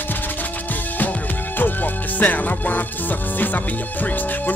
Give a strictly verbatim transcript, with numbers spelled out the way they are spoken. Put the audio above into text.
Dope up the sound, I rhyme to sucker cease, I be a priest.